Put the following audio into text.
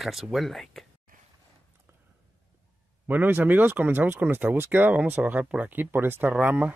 Dejar su buen like. Bueno, mis amigos, comenzamos con nuestra búsqueda. Vamos a bajar por aquí, por esta rama.